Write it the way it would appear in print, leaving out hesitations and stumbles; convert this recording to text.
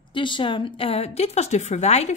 Dus dit was de verwijder.